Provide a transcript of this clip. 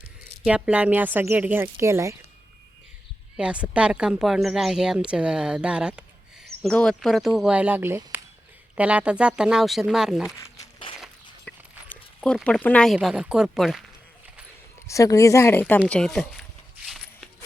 हे आपला आम्ही असा गेट घ्या केला आहे. हे असं तार कंपाऊंडर आहे आमच्या दारात. गवत परत उगवायला लागले, त्याला आता जाताना औषध मारणार. कोरपड पण आहे बघा, कोरपड. सगळी झाडं आहेत आमच्या इथं.